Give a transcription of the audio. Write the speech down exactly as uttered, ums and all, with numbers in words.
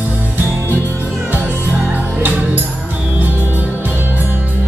Y tú vas adelante.